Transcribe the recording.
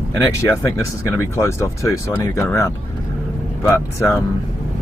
And actually I think this is going to be closed off too, so I need to go around. But